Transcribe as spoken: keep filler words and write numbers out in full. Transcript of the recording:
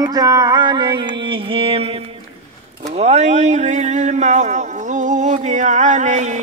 عليهم غير المغضوب عليهم.